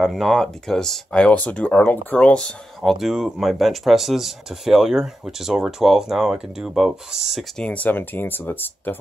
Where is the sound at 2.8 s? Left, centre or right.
Centre.